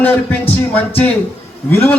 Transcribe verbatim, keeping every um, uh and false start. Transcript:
నేర్పించి మంచి విలువలు.